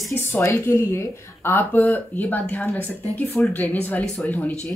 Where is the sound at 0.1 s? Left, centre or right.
Left.